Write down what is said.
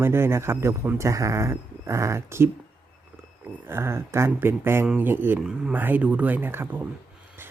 มาด้วยนะครับ เดี๋ยวผมจะหา คลิป การเปลี่ยนแปลงอย่างอื่นมาให้ดูด้วยนะครับผม